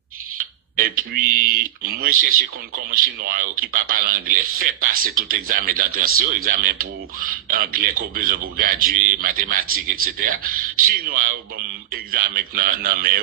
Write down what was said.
Epi, mwen chèche konn kòman Chinwa yo ki pa pale anglè fè pase tout egzamen dantrans yo, egzamen pou anglè ke w bezwen pou gradye, matematik, eksetera. Chinwa yo ban m egzamen k nan men yo.